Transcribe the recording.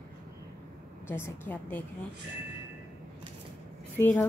जैसा कि आप देख रहे हैं। फिर हम।